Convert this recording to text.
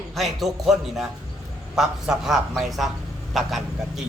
ให้ทุกคนนี่นะ ปรับสภาพใหม่ซะ ตะกันกะจี